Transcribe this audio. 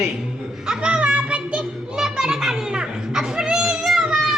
അപ്പൊ വാപ്പച്ചി.